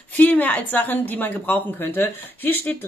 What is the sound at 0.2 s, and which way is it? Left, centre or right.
A woman's voice, left.